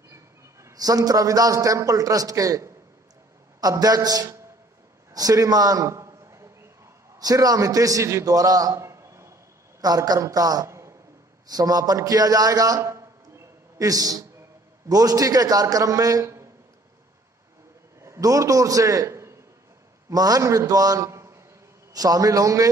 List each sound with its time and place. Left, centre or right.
0.1 s a sound: right
0.7 s a man's voice: right
3.8 s a man's voice: right
5.1 s a sound: right
7.2 s a man's voice: right
9.8 s a man's voice: right
11.4 s a man's voice: right
18.0 s a man's voice: right
20.1 s a man's voice: right
21.9 s a man's voice: right